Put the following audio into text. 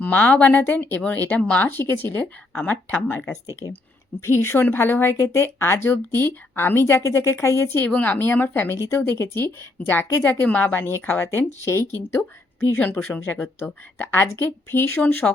মা বানাতেন এবং এটা মা শিখেছিলেন আমার ঠাম্মার কাছ থেকে। ভীষণ ভালো হয় খেতে। আজ অবধি আমি যাকে যাকে খাইয়েছি এবং আমি আমার ফ্যামিলিতেও দেখেছি, যাকে যাকে মা বানিয়ে খাওয়াতেন সেই কিন্তু ভীষণ প্রশংসা করতো। তা আজকে ভীষণ।